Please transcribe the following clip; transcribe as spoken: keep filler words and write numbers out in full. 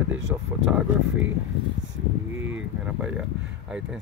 Digital Photography. Sí, mira para allá. Ahí te.